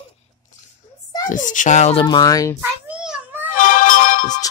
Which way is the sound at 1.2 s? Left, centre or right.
Left.